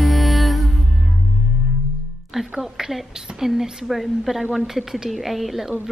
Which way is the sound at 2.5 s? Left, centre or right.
Centre.